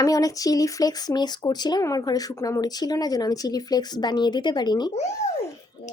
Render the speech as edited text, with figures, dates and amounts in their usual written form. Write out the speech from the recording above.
আমি অনেক chilli flakes miss করছিলাম, আমার ঘরে শুকনা মরিচ ছিল না, যেন আমি চিলি ফ্লেক্স বানিয়ে দিতে পারিনি।